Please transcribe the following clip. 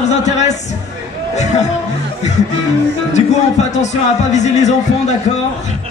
Vous intéresse? Du coup, on fait attention à pas viser les enfants, d'accord?